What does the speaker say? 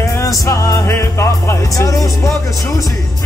Es war helt oprigtigt. Ja, du smukke Susie.